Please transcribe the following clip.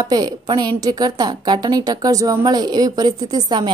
આપે પણ એન્ટ્રી કરતા કાંટાની ટક્કર જોવા મળે એવી પરિસ્થિતિ સામે.